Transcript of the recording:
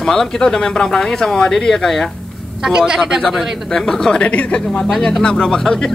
Semalam kita udah main perang-perang ini sama Wadedi ya kak ya. Sakit nggak ditembak itu? Tembak Wadedi ke matanya kena berapa kali?